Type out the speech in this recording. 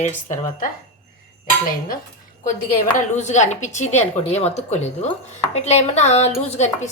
Minutes తర్వాత ఎట్లయిందో కొద్దిగా ఏమైనా లూజ్గా అనిపించింది అనుకోండి, ఏం అతుక్కోలేదు, ఇట్లా ఏమైనా లూజ్గా అనిపిస్తే.